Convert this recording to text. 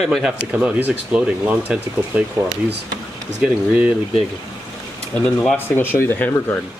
I might have to come out. He's exploding. Long tentacle plate coral. He's getting really big. And then the last thing I'll show you, the Hammergarden.